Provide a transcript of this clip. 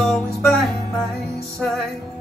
Always by my side.